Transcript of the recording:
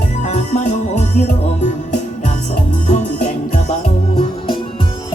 หาดมโนภิรมย์ ดามสมห้องแก่งกระเบา